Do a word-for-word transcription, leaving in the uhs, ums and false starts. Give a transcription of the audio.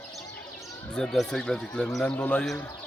Bize destek verdiklerinden dolayı.